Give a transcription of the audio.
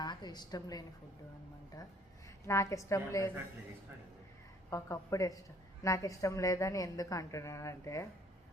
నాకు ఇష్టం లేని ఫుడ్ అనమాట. నాకు ఇష్టం లేదు, ఒకప్పుడు ఇష్టం. నాకు ఇష్టం లేదని ఎందుకు అంటున్నానంటే,